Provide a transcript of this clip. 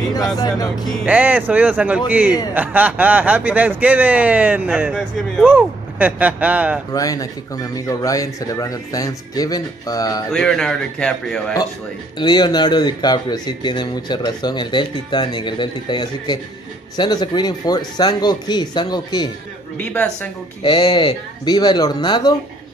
Viva Sangolquí. Eso, viva Sangolquí. Happy Thanksgiving. Happy Thanksgiving, Woo. Ryan, aquí con mi amigo Ryan celebrando el Thanksgiving. Leonardo DiCaprio, actually. Oh, Leonardo DiCaprio, sí tiene mucha razón, el del Titanic, el del Titanic. Así que send us a greeting for Sangolquí, Sangolquí. Viva Sangolquí. Viva el hornado.